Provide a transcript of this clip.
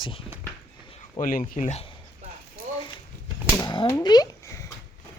ઓલીન ખીલે.